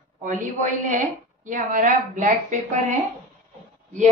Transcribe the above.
Olive oil है, ये हमारा ब्लैक पेपर है, ये।